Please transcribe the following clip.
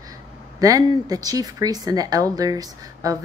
Then the chief priests and the elders of